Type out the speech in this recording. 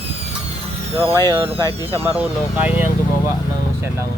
So ngayon, kahit di siya marunong, kaya niyang gumawa ng siya lang.